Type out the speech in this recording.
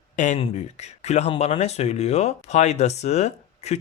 En büyük. Külahım bana ne söylüyor? Paydası